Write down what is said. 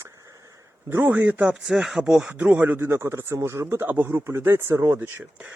Другий етап — це або друга людина, котра це може робити, або група людей — це родичі.